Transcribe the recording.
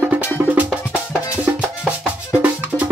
(no speech)